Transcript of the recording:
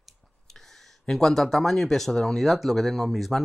En cuanto al tamaño y peso de la unidad, lo que tengo en mis manos